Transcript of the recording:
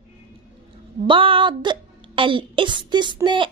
بعض الاستثناءات.